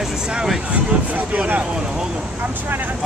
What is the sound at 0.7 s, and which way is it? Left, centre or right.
Speech, right.